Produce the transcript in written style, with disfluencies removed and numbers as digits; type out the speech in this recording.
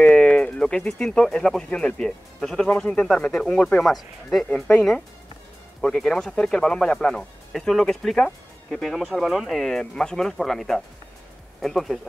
Lo que es distinto es la posición del pie. Nosotros vamos a intentar meter un golpeo más de empeine porque queremos hacer que el balón vaya plano. Esto es lo que explica que peguemos al balón más o menos por la mitad. Entonces,